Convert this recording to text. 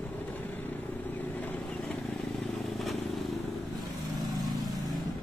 (no speech)